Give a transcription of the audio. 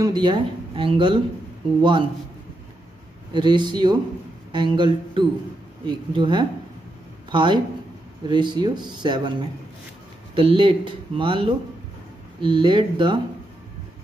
दिया है angle 1 ratio angle 2 जो है 5:7 में। तो लेट मान लो, let the